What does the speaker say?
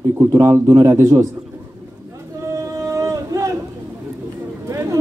Cultural Dunărea de Jos.